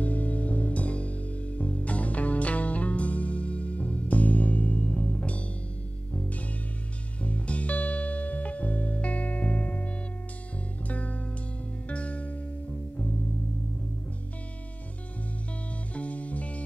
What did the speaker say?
(no speech)